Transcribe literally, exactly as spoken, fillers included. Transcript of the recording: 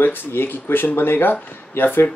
x, ये एक equation बनेगा, या फिर।